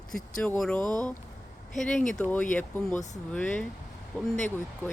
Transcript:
뒤쪽으로 패랭이도 예쁜 모습을 뽐내고 있고.